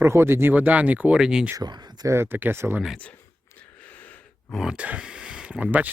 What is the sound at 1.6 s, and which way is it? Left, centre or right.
Speech, right.